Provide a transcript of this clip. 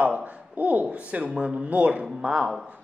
O ser humano normal,